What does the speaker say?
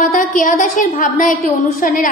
মাতা কেয়া দাসের ভাবনা একটি অনুষ্ঠানের।